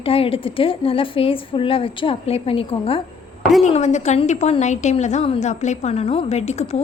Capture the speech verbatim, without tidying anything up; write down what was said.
எடுத்துகிட்டு நல்லா ஃபேஸ் ஃபுல்லாக வச்சு அப்ளை பண்ணிக்கோங்க. இது நீங்கள் வந்து கண்டிப்பாக நைட் டைமில் தான் வந்து அப்ளை பண்ணணும். பெட்டுக்கு போ.